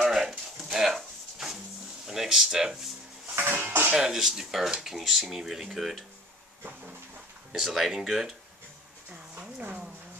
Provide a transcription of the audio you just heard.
Alright, now, the next step, kind of just deburr. Can you see me really good? Is the lighting good? I don't know.